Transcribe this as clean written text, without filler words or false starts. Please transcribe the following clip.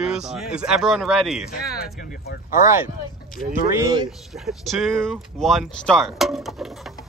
Is everyone ready? Yeah. It's gonna be hard. All right. 3, 2, 1, start.